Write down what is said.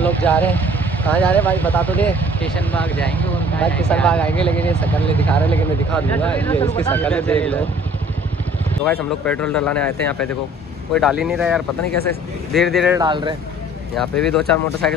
लोग जा रहे हैं, कहाँ जा रहे हैं भाई बता तो दे। किशन बाग जाएंगे और भाई किशन बाग आएंगे, लेकिन ये शकल नहीं दिखा रहे, लेकिन मैं दिखा दूंगा, ये इसकी शकल देख लो। तो भाई हम लोग पेट्रोल डलाने आए थे यहाँ पे, देखो कोई डाल ही नहीं रहा यार, पता नहीं कैसे धीरे धीरे डाल रहे हैं। यहाँ पे भी दो चार मोटरसाइकिल।